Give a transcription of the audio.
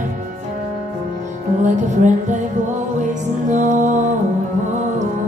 Like a friend I've always known.